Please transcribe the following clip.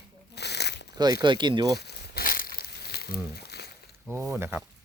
เคยกินอยู่ โอ้นะครับ